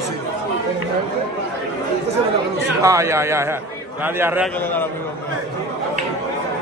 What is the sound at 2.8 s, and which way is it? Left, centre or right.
A man's voice, centre.